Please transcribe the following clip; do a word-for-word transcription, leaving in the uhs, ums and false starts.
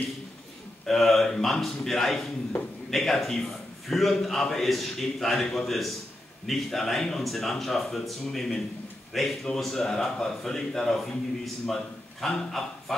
Äh, in manchen Bereichen negativ führend, aber es steht leider Gottes nicht allein. Unsere Landschaft wird zunehmend rechtloser. Herr Rapp hat völlig darauf hingewiesen, man kann ab